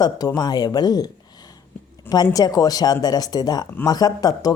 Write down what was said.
മഹത്തത്വമായവൾ. പഞ്ചകോശാന്തരസ്ഥിത മഹത്തത്വ.